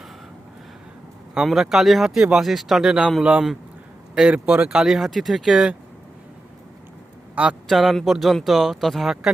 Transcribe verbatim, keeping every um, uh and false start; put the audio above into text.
আমরা কালিহাতী বাস স্ট্যান্ডে নামলাম। এরপর কালিহাতী থেকে আকচারান পর্যন্ত তথা হাক্কানি।